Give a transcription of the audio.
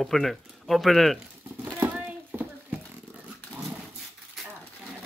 Open it. Open it.